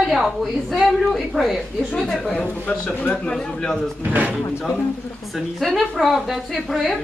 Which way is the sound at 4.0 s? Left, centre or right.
Right.